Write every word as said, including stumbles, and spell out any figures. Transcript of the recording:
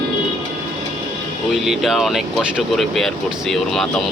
উইলিটা অনেক কষ্ট করে পেয়ার করছি, ওর মাথা।